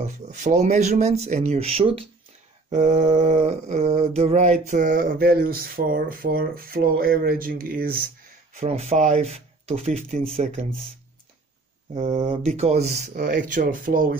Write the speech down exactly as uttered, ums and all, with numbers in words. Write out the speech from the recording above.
flow measurements, and you should, uh, uh, the right uh, values for, for flow averaging is from five to fifteen seconds, uh, because uh, actual flow